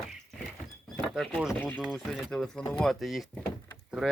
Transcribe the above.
Також буду сьогодні телефонувати, їх.